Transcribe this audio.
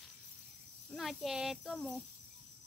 Nó chè tua mù.